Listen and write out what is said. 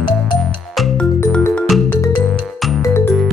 (no speech)